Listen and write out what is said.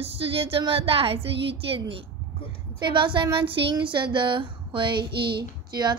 世界这么大，还是遇见你。背包塞满青涩的回忆，只要。